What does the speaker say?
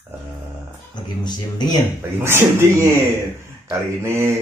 Lagi musim dingin. Lagi musim dingin. Kali ini.